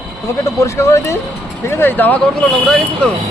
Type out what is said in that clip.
তোমাকে একটু পরিষ্কার করে দিই, ঠিক আছে? এই জামা কাপড়গুলো নোংরা হয়ে গেছে তো।